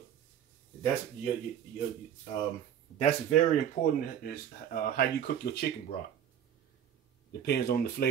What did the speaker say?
That's very important, is how you cook your chicken broth. Depends on the flavor.